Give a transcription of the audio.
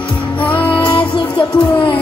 I've lived up.